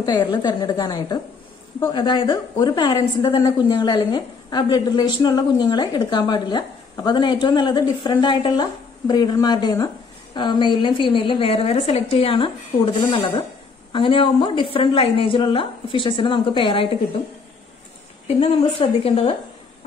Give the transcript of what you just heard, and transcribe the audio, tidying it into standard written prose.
പെയറിൽ തിരഞ്ഞെടുക്കാനായിട്ട്. അപ്പോൾ അതായത് ഒരു പാരന്റ്സിന്റെ തന്നെ കുഞ്ഞുങ്ങളെ അല്ലെങ്കിൽ ആ ബ്ലഡ് റിലേഷനുള്ള കുഞ്ഞുങ്ങളെ എടുക്കാൻ പാടില്ല. അപ്പൊ അതിന് ഏറ്റവും നല്ലത് ഡിഫറെന്റ് ആയിട്ടുള്ള ബ്രീഡർമാരുടെ നിന്ന് മെയിലിനും ഫീമെയിലിനും വേറെ വേറെ സെലക്ട് ചെയ്യാണ് കൂടുതലും നല്ലത്. അങ്ങനെയാവുമ്പോൾ ഡിഫറെന്റ് ലൈനേജിലുള്ള ഫിഷസിനെ നമുക്ക് പെയറായിട്ട് കിട്ടും. പിന്നെ നമ്മൾ ശ്രദ്ധിക്കേണ്ടത്